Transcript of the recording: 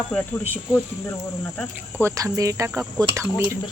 टाकूया थोडीशी कोथिंबीर वरून आता. कोथंबीर टाका, कोथंबीर. कोथिंबीर.